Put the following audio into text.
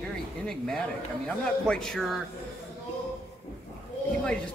Very enigmatic. I mean, I'm not quite sure. He might have just